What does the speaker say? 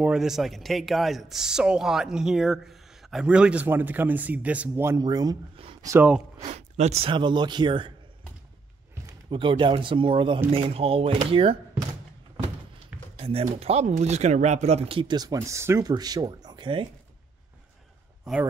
More of this I can take, guys. It's so hot in here. I really just wanted to come and see this one room. So let's have a look here. We'll go down some more of the main hallway here. And then we're probably just going to wrap it up and keep this one super short, okay? All right.